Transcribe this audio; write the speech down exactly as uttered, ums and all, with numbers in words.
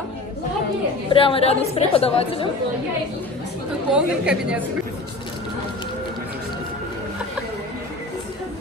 Прямо рядом с преподавателем. Тут полный кабинет.